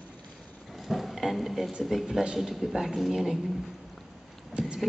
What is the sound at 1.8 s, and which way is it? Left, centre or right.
Speech, centre.